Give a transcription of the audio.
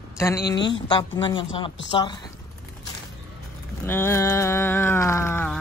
Dan ini tabungan yang sangat besar. Nah.